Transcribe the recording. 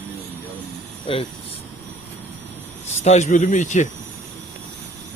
Evet. Staj bölümü 2.